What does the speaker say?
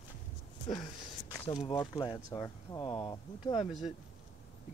Some of our plants are. Oh, what time is it?